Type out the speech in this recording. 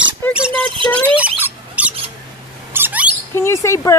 Isn't that silly? Can you say bird?